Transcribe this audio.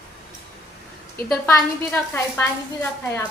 इधर पानी भी रखा है, पानी भी रखा है.